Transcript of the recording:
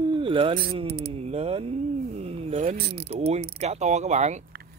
Lên lên lên, tụi cá to các bạn.